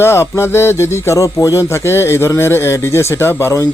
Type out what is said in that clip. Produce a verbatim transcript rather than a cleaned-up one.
আপনাদের যদি কারো প্রয়োজন থাকে এই ধরনের ডিজে সেট বারো।